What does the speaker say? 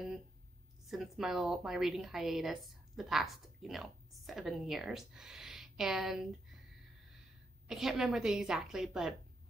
Since my reading hiatus the past, 7 years, and I can't remember the exact date, but